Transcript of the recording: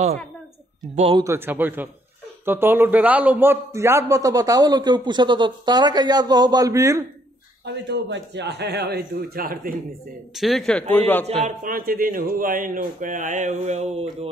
हाँ, बहुत अच्छा, बैठ। तो लोग डरा लो मत, याद मत बताओ लो, केहू पूछा तो तारा का याद रहो बालवीर। अभी तो बच्चा है, अभी 2-4 दिन से। ठीक है, कोई बात नहीं। 4-5 दिन हुआ इन लोग के आए हुए, वो दो।